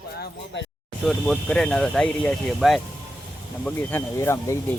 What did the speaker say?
Shot boat કરે ને હવે જઈ રહ્યા છીએ બહાર ને બગીચાને વિરામ દઈ દઈ.